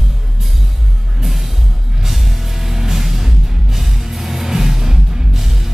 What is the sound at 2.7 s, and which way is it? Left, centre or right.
Music, centre.